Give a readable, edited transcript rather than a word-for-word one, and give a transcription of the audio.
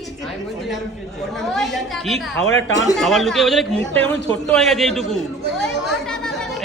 কি খাবারের টান, খাবার লুকিয়ে বলছে, মুখটা কেমন ছোট্ট হয়ে গেছে এইটুকু।